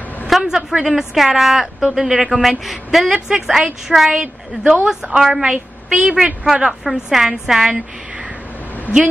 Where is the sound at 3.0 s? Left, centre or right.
Centre.